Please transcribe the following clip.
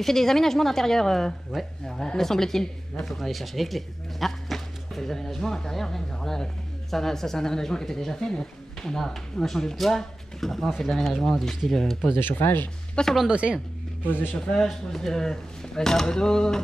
Tu fais des aménagements d'intérieur, Ouais, alors là, me semble-t-il. Là, faut qu'on aille chercher les clés. Ah. On fait des aménagements intérieurs, ouais. Alors là, ça c'est un aménagement qui était déjà fait, mais on a changé le toit. Après, on fait de l'aménagement du style pose de chauffage. Pas semblant de bosser. Pose de chauffage, pose de réserve d'eau.